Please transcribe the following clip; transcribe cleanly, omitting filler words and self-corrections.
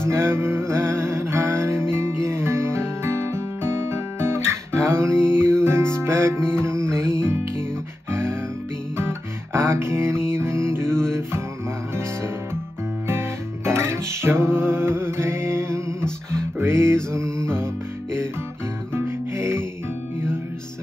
Never that high to begin with. How do you expect me to make you happy? I can't even do it for myself. By show of hands, raise 'em up if you hate yourself.